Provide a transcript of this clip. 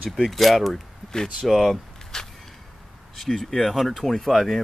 It's a big battery. It's excuse me, yeah, 125 amp.